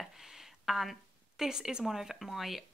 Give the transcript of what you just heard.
And this is one of my